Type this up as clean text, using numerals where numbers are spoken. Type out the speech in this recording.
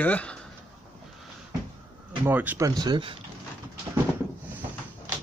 Here are more expensive.